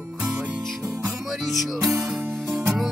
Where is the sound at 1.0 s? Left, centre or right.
Centre.